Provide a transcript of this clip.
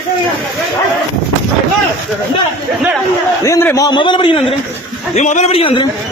നീ എന്തിനാ മൊബൈൽ പിടിക്കുന്ന? എന്തിന് നീ മൊബൈൽ പിടിക്കുന്ന? എന്തിന്?